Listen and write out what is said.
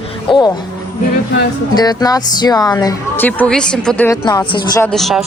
О! 19. 19 юаней. Типу 8 по 19, вже дешевше.